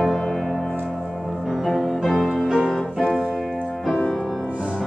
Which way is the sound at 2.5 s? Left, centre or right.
Centre.